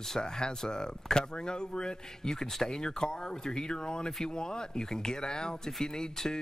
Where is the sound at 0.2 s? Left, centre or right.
Left.